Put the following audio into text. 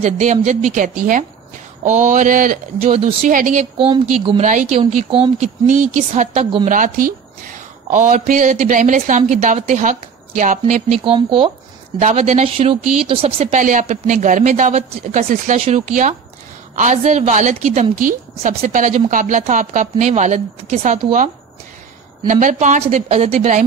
जद्दे अमजद भी कहती है। और जो दूसरी हेडिंग है कौम की गुमराही, कि उनकी कौम कितनी किस हद तक गुमराह थी। और फिर हज़रत इब्राहीम अलैहिस्सलाम की दावत हक, कि आपने अपनी कौम को दावत देना शुरू की तो सबसे पहले आप अपने घर में दावत का सिलसिला शुरू किया। आज़र वालिद की धमकी, सबसे पहला जो मुकाबला था आपका अपने वालिद के साथ हुआ। नंबर 5, हज़रत इब्राहीम।